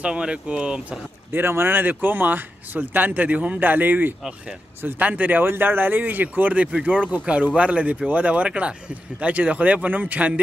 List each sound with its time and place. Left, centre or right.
0.0 s speech: centre
1.3 s speech: right